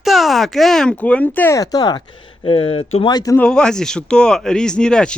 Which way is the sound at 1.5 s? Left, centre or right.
Left.